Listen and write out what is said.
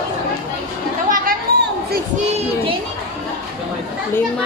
Tawagan mo si Jenny. Lima.